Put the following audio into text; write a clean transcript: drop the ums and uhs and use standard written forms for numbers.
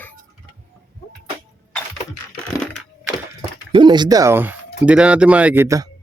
Yun, isda oh. Hindi lang natin makikita.